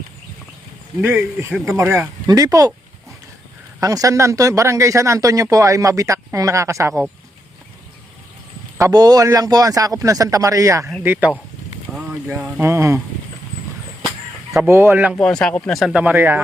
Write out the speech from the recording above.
Hindi, Santa Maria. Hindi po. Ang San Antonio, Barangay San Antonio po ay Mabitac ang nakakasakop. Kabuuan lang po ang sakop ng Santa Maria dito. Ah, dyan. Mm. Kabuuan lang po ang sakop ng Santa Maria.